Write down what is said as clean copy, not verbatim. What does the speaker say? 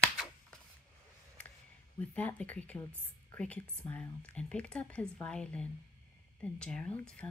With that, the cricket smiled and picked up his violin. Then Gerald fell.